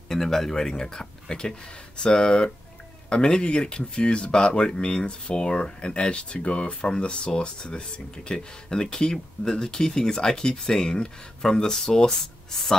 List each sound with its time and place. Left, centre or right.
0.1 s speech: centre